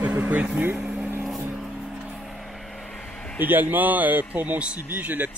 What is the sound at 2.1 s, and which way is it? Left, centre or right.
Vehicle, centre.